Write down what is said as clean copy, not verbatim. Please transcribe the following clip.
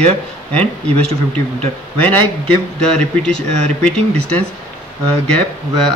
Here and EBus to 50 meter. When I give the repeating distance gap, where